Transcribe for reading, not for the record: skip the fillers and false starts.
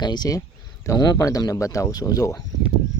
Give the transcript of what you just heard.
છે. તો હું પણ તમને બતાવું છું, જુઓ.